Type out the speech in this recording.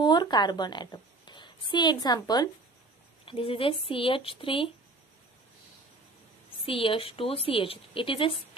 Four carbon atom. See example, this is a CH3 CH2 CH. It is a.